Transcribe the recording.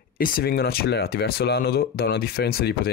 Essi vengono accelerati verso l'anodo da una differenza di potenziale.